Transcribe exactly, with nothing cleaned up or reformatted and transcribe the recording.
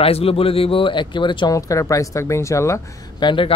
প্রাইসগুলো বলে দিব, একেবারে চমৎকার প্রাইস থাকবে ইনশাআল্লাহ। প্যান্টের।